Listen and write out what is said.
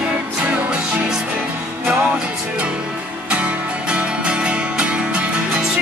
Her do what she's been known to do.